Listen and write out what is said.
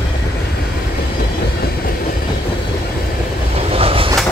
(no speech)